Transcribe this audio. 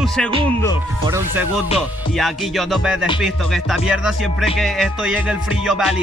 Un segundo. Por un segundo, y aquí yo no me despisto. Que esta mierda siempre que estoy en el frío me.